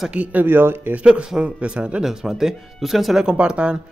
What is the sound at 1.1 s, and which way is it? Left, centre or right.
Speech, right.